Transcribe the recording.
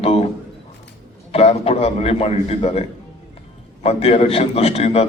Plan ಕೂಡ ready ಮಾಡಿ ಇಟ್ಟಿದ್ದಾರೆ. ಮತ್ತೆ ಎಲೆಕ್ಷನ್ ದೃಷ್ಟಿಯಿಂದ.